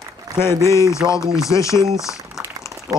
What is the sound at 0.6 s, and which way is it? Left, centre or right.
Speech, left.